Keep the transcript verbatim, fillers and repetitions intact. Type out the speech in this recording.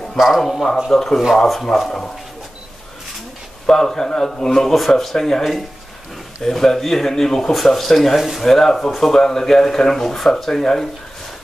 Macnuhu maaha dadku inuu caafimaad qabo. Bahalkan aada buu noogu faafsan yahay, baadiyaheenii buu ku faafsan yahay, meelaha fogfog aan la gaari karin buu ku faafsan yahay.